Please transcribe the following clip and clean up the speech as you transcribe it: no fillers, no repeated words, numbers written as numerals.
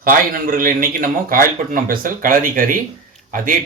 Hi நண்பர்களே, இன்றைக்கி நம்ம காயல்பட்டினம் ஸ்பெஷல் கலரி கறி அதே.